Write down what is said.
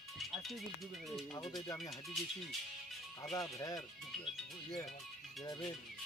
আজকে আগতে এটা আমি হাঁটি গেছি, কাদা ভের ইয়ে গ্রাভেল।